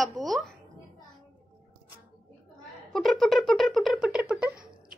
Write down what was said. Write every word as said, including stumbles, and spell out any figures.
Babu. Putter putter putter putter putter putter.